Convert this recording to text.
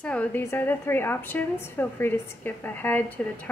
So these are the three options. Feel free to skip ahead to the